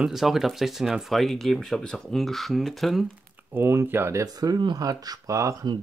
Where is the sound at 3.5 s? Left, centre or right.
Right.